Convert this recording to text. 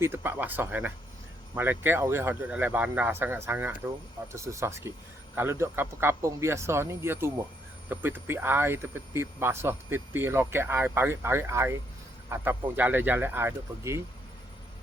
Tepak basoh yo nah. Melainke ore hok duk dale banda sangak-sangak tu, hok tu susoh sikik. Kalu duk kapung-kapung biaso ni dio tumbuh tepi-tepi air, tepi-tepi basoh, tepi-tepi lokek air, parik-parik air, ataupun jale-jale air duk pergi.